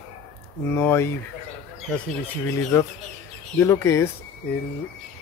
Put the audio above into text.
No hay casi visibilidad de lo que es el